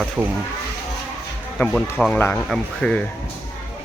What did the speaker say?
ทุม ตำบลทองหลางอำเภอ